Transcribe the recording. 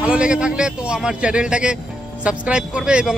ভালো লেগে থাকলে তো আমার চ্যানেলটাকে সাবস্ক্রাইব করবে এবং